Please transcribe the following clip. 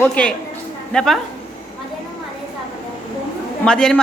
Okay, என்னப்பா? மதியானம்.